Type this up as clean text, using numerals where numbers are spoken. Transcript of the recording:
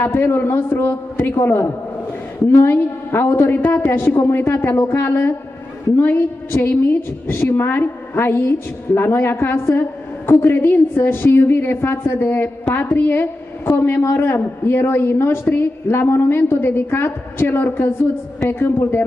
Drapelul nostru tricolor. Noi, autoritatea și comunitatea locală, noi, cei mici și mari, aici, la noi acasă, cu credință și iubire față de patrie, comemorăm eroii noștri la monumentul dedicat celor căzuți pe câmpul de